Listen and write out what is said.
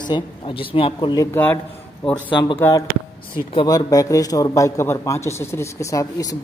है, जिसमें आपको लेग गार्ड और sump guard, seat cover, backrest और bike cover 5 accessories के साथ इस।